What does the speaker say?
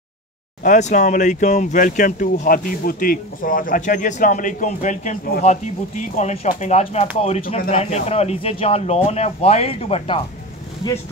अस्सलाम वालेकुम, welcome to Hadi boutique. अच्छा जी, अस्सलाम वालेकुम, welcome to Hadi boutique online shopping. आज मैं आपका ओरिजिनल ब्रांड लेकर आया हूँ, अलीज़े जहाँ लॉन है, वाइल्ड दुपट्टा। ये।